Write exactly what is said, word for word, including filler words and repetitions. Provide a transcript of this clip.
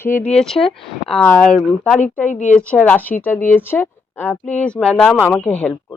দিয়েছে আর তারিখটাই দিয়েছে, রাশিটা দিয়েছে। প্লিজ ম্যাডাম, আমাকে হেল্প করুন।